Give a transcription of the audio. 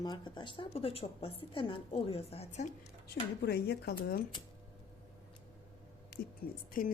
Arkadaşlar bu da çok basit, hemen oluyor zaten. Şöyle burayı yakalım. İpimiz temiz.